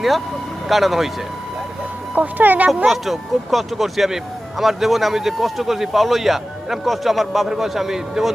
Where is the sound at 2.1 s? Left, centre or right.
Right.